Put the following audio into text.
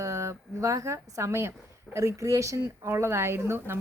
വിവാഹ സമയം റീക്രിയേഷൻ ഉള്ളതായിരുന്നു.